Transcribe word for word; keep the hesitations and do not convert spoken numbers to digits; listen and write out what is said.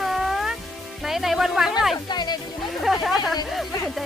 ไหนไหนวันวายให้หน่อย สนใจเลยดูไม่สนใจเลย ไม่สนใจ.